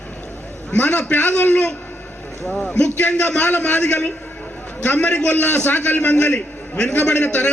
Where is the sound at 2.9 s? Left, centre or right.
Left.